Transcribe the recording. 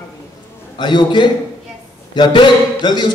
Are you okay? Yes. या take जल्दी।